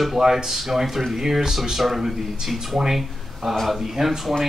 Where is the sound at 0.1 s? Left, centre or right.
Centre.